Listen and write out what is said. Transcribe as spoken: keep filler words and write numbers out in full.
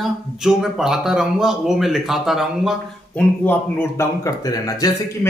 जो मैं पढ़ाता रहूंगा वो मैं लिखाता रहूंगा, उनको आप नोट डाउन करते रहना। जैसे कि मैं।